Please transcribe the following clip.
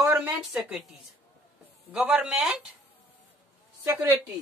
Government securities, government securities.